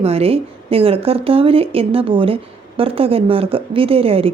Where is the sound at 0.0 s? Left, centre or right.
Right.